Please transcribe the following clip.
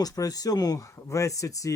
При всьому весь оці.